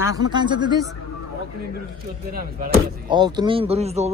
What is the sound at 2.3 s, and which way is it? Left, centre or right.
Speech, right.